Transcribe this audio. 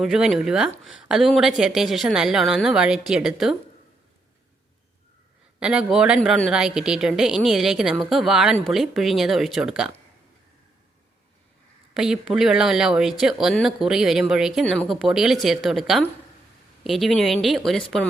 മുഴുവൻ ഉലുവ അതും കൂടെ ചേർത്തതിന് ശേഷം നല്ലോണം ഒന്ന് വഴറ്റിയെടുത്തു. നല്ല ഗോൾഡൻ ബ്രൗൺ നിറമായി കിട്ടിയിട്ടുണ്ട്. ഇനി ഇതിലേക്ക് നമുക്ക് വാളൻ പുളി പിഴിഞ്ഞത് ഒഴിച്ചു കൊടുക്കാം. അപ്പോൾ ഈ പുളി വെള്ളമെല്ലാം ഒഴിച്ച് ഒന്ന് കുറുകി വരുമ്പോഴേക്കും നമുക്ക് പൊടികൾ ചേർത്ത് കൊടുക്കാം. എരിവിന് വേണ്ടി 1 സ്പൂൺ.